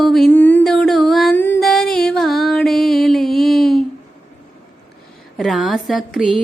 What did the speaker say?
గోవిందుడు అందరి వాడేలే. రాసక్రీడ.